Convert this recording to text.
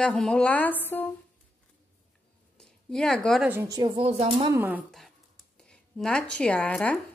Arruma o laço. E agora, gente, eu vou usar uma manta na tiara.